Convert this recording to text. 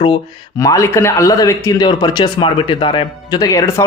ಮಾಲೀಕನೇ ಅಲ್ಲದ ವ್ಯಕ್ತಿಯಿಂದ ಅವರು ಪರ್ಚೇಸ್ ಮಾಡಿಬಿಟ್ಟಿದ್ದಾರೆ. ಜೊತೆಗೆ ಎರಡು ಸಾವಿರದ